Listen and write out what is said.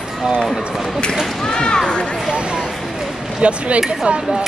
Oh, that's funny. Yesterday he called that.